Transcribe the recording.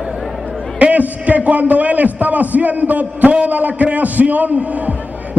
Es que cuando Él estaba haciendo toda la creación,